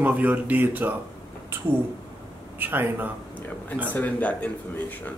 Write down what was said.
Of your data to China. Yeah, and selling that information.